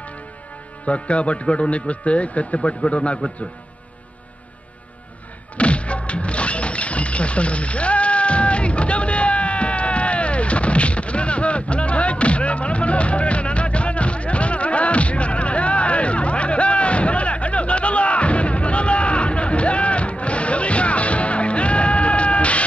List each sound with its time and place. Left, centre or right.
0.8 s a man's voice: left
5.6 s music: left